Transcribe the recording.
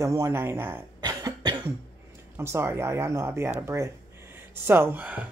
Than $1.99. I'm sorry, y'all. Y'all know I be out of breath. So